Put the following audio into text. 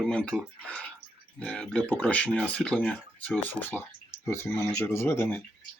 Експерименту для покращення освітлення цього сусла. Ось він у мене вже розведений.